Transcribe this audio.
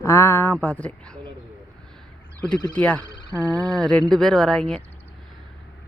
பார்த்துட்டேன். குட்டி குட்டியா. ரெண்டு பேர் வராங்க.